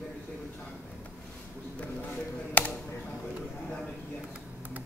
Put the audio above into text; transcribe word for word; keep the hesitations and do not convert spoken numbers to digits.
Disable छाप है। उसी तरह प्राइवेट का ही छाप है जो में किया।